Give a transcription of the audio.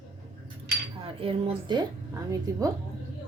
আর এর মধ্যে আমি দিব।